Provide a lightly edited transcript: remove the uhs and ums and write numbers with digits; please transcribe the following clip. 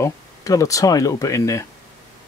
Got a tiny little bit in there.